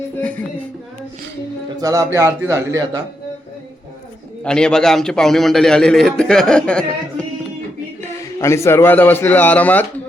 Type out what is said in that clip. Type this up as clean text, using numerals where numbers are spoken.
तर चला, आपली आरती झालेली आहे आता. आणि हे बघा, आमचे पाहुणे मंडळी आलेले आहेत आणि सर्व आता बसलेले आरामात.